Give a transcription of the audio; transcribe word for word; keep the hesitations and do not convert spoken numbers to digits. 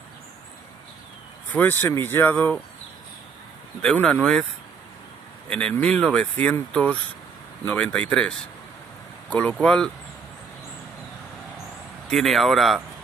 Fue semillado de una nuez en el mil novecientos noventa y tres, con lo cual tiene ahora